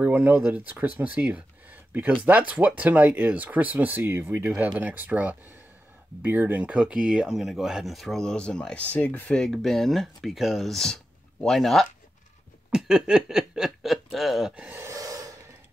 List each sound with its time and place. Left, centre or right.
0.0 s speech: right
4.5 s speech: right; by 9.4 s left
9.4 s speech: centre
12.7 s speech: centre
14.8 s a sound: right